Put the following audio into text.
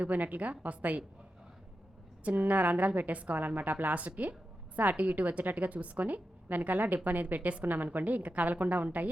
పోయినట్లుగా వస్తాయి. చిన్న రంధ్రాలు పెట్టేసుకోవాలన్నమాట ఆ ప్లాస్టర్కి. సో అటు ఇటు వచ్చేటట్టుగా చూసుకొని వెనకాల డిప్ అనేది పెట్టేసుకున్నాం అనుకోండి, ఇంకా కదలకుండా ఉంటాయి.